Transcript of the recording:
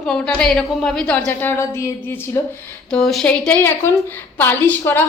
প্রমোটাররা এরকমভাবেই দরজাটা ওরা দিয়ে দিয়েছিল, তো সেইটাই এখন পালিশ করা।